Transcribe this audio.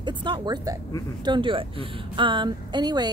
It's not worth it. Mm-mm. Don't do it. Anyway.